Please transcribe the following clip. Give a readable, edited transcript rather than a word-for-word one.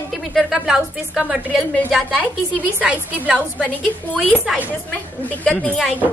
Centimetre का blouse piece का material मिल जाता है। किसी भी साइज की ब्लाउज बनेगी, कोई साइजेस में दिक्कत नहीं आएगी।